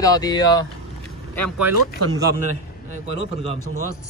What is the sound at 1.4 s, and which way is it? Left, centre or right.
Speech, centre.